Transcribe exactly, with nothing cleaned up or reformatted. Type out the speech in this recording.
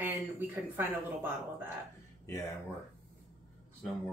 And we couldn't find a little bottle of that. Yeah, we're, it's no more.